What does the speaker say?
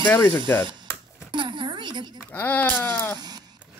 Batteries are dead. Ah!